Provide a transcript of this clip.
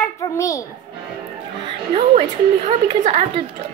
Hard for me. No, it's gonna be hard because I have to.